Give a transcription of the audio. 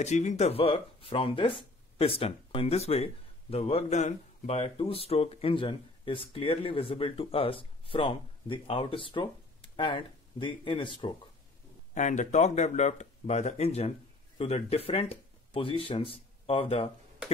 Achieving the work from this piston. In this way, the work done by a two-stroke engine is clearly visible to us from the outstroke and the instroke, and the torque developed by the engine to the different positions of the